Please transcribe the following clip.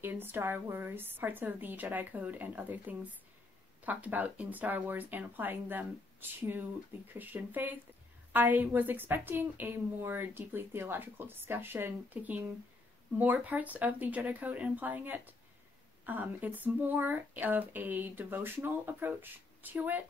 In Star Wars, parts of the Jedi Code and other things talked about in Star Wars and applying them to the Christian faith. I was expecting a more deeply theological discussion, taking more parts of the Jedi Code and applying it. It's more of a devotional approach to it.